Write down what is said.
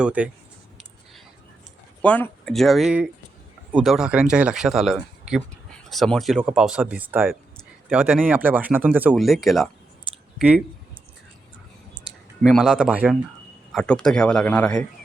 होते. पण ज्यावेळी उद्धव ठाकरेंच्या हे लक्षात आलं की समोरची लोकं पावसात भिजत आहेत, तेव्हा त्यांनी आपल्या भाषणातून त्याचा उल्लेख केला की मला आता भाषण आटोपतं घ्यावं लागणार आहे.